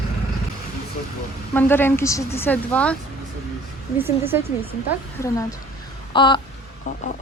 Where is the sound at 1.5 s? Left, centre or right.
Centre.